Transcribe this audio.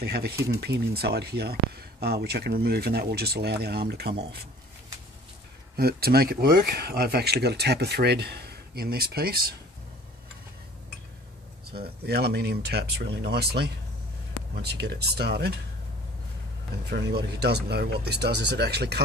They have a hidden pin inside here, which I can remove, and that will just allow the arm to come off. To make it work, I've actually got a tap a thread in this piece. So the aluminium taps really nicely once you get it started. And for anybody who doesn't know what this does, is it actually cuts